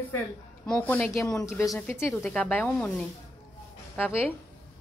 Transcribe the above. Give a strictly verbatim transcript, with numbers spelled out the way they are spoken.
Fè l. Men w konnen gen moun ki bezwen pitit, ou te ka bay yon moun ni. Pa vre?